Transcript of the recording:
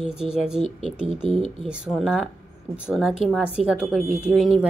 ये जीजा जी, ये दीदी, ये सोना, सोना की मासी का तो कोई वीडियो ही नहीं बना।